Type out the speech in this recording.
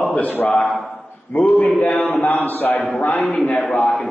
This rock, moving down the mountainside, grinding that rock and